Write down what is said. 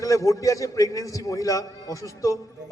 ভর্তি আছে, প্রেগনেন্সি মহিলা অসুস্থ।